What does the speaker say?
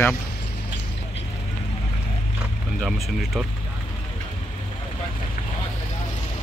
आप Punjab machinery store.